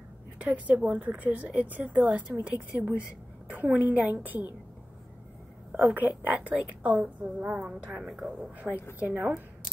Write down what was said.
We've texted once, which is, it said the last time we texted was 2019. Okay, that's like a long time ago, like, you know?